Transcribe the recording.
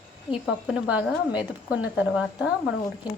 ఈ పప్పును బాగా మెదుపుకున్న తర్వాత మనం.